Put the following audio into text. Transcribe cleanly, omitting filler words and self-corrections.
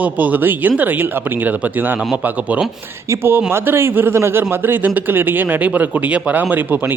போகுது எந்த ரயில் அப்படிங்கிறத பற்றி தான் நம்ம பார்க்க போகிறோம். இப்போது மதுரை விருதுநகர், மதுரை திண்டுக்கல் இடையே நடைபெறக்கூடிய பராமரிப்பு பணி.